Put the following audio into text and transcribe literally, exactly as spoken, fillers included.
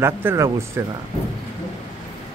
ডাক্তাররা বুঝছে না।